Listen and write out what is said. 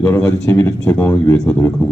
여러 가지 재미를 좀 제공하기 위해서 노력하고.